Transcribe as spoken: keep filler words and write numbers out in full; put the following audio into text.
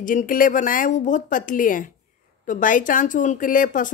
जिनके लिए बनाए वो बहुत पतली हैं, तो बाई चांस उनके लिए पसंद।